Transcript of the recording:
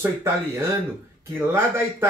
Sou italiano que lá da Itália.